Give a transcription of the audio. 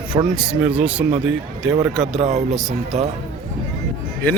Friends, మీరు చూస్తున్నది దేవరకద్ర ఆవుల సంత. ఎన్ని?